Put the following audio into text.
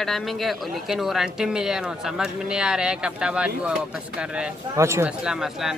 Timing है, लेकिन warranty में दे रहा हूँ, समझ में नहीं आ रहा है, एक हफ्ता बाद वो वापस कर रहे हैं। अच्छा। मसला।